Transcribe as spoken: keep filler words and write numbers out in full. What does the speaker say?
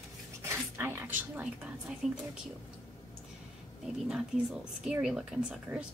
Because I actually like bats. I think they're cute. Maybe not these little scary looking suckers,